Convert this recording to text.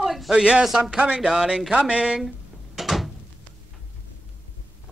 Oh, yes, I'm coming, darling, coming.